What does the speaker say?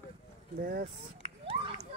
Best.